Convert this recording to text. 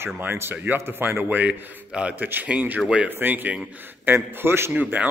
Your mindset. You have to find a way to change your way of thinking and push new boundaries.